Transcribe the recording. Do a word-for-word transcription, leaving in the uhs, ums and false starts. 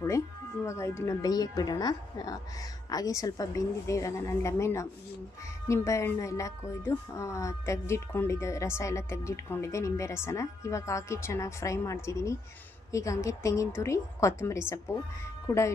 ಇವಾಗ ಇದನ್ನು ಬೇಯಕ್ಕೆ ಬಿಡೋಣ. ಹಾಗೆ ಸ್ವಲ್ಪ ಬೆಂದಿದೆ. ಇವಾಗ ನಾನು ಲೆಮನ್ ನಿಂಬೆಹಣ್ಣು ಎಲ್ಲ ಕೊಯ್ದು ತೆಗೆದಿಟ್ಕೊಂಡಿದ್ದೆ, ರಸ ಎಲ್ಲ ತೆಗೆದಿಟ್ಕೊಂಡಿದ್ದೆ ನಿಂಬೆ ರಸನ. ಇವಾಗ ಹಾಕಿ ಚೆನ್ನಾಗಿ ಫ್ರೈ ಮಾಡ್ತಿದ್ದೀನಿ. ಈಗ ಹಂಗೆ ತೆಂಗಿನ ತುರಿ, ಕೊತ್ತಂಬರಿ ಸೊಪ್ಪು ಕೂಡ.